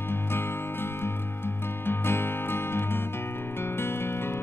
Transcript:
(no speech)